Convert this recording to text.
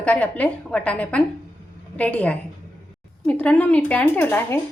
प्रकारे आपले वाटाणे पण रेडी आहे. मित्रांनो, मी पॅन ठेवला आहे.